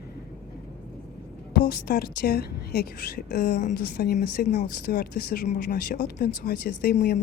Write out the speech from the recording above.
Po starcie, jak już dostaniemy sygnał od stewardesy, że można się odpiąć, słuchajcie, zdejmujemy.